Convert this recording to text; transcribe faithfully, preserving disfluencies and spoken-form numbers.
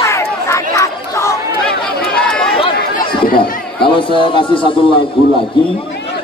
Sebentar, kalau saya kasih satu lagu lagi.